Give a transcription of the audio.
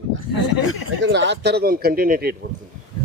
ಯಾಕಂದ್ರೆ ಆ ಥರದ ಒಂದು ಕಂಟಿನ್ಯೂಟಿ ಇಟ್ಬಿಡ್ತೀನಿ.